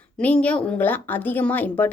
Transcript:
நீங்கள் உங்களை அதிகமாக இம்பார்ட்டன்ஸ்.